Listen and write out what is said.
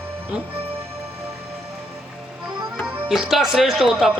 इतका श्रेष्ठ होता.